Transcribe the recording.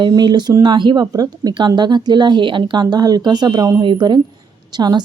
मी लसूण नाही वापरत, मी कांदा घातलेला आहे आणि कांदा हलकासा ब्राऊन होईपर्यंत छान.